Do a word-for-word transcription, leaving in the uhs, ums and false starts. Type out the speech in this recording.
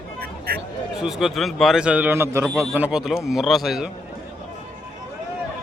చూసుకోవచ్చు ఫ్రెండ్స్, భారీ సైజులో ఉన్న దురప దున్నపోతులు, ముర్రా సైజు.